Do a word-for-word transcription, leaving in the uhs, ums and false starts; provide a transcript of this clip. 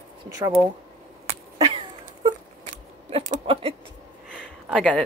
Some trouble. Never mind. I got it.